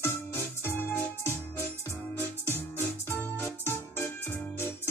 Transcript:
(no speech)